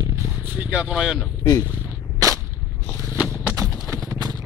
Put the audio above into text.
Így kellett volna jönnöm. Így.